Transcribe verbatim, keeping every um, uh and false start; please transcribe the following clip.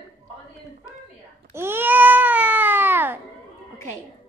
Ew. Okay.